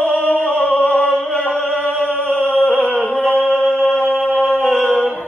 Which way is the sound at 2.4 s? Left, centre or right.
Left.